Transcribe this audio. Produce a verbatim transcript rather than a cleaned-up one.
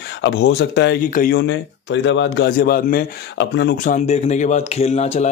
अब हो सकता है कि कईयों ने फरीदाबाद गाज़ियाबाद में अपना नुकसान देखने के बाद खेल ना चलाया।